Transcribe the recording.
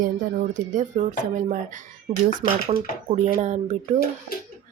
ಅಂತ ನೋಡ್ತಿದ್ದೆ. ಫ್ರೂಟ್ಸ್ ಆಮೇಲೆ ಜ್ಯೂಸ್ ಮಾಡ್ಕೊಂಡು ಕುಡಿಯೋಣ ಅಂದ್ಬಿಟ್ಟು.